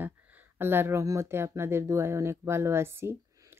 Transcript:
আল্লাহর রহমতে আপনাদের দোয়ায় অনেক ভালো আছি।